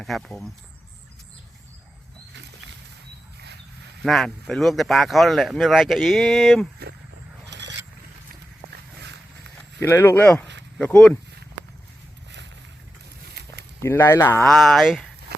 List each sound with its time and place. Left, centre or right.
0.0 s speech: centre
4.0 s speech: centre
9.8 s speech: left
10.2 s speech: centre
13.8 s speech: left
14.4 s speech: centre